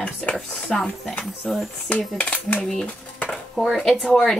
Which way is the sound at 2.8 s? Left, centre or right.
Left.